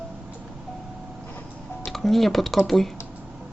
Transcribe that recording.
Tylko mnie nie podkopuj.